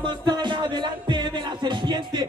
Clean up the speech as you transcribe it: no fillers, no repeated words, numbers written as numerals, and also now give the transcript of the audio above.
Manzana delante de la serpiente.